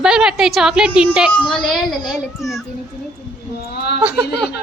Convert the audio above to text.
దెబ్బలు పడతాయి చాక్లెట్ తింటే. లే లే, తిని తిని తిని తిని.